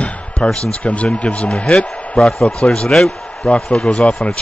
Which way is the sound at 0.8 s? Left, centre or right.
Left.